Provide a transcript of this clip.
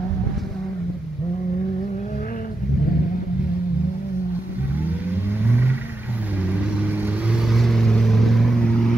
(no speech)